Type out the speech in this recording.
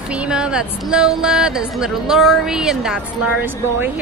Female, that's Lola, there's little Lori, and that's Lara's boy.